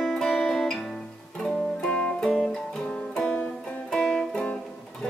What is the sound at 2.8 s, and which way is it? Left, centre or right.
Music, centre.